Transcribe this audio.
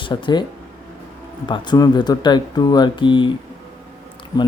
সাথে বাথরুমের ভেতরটা একটু আর কি মানে।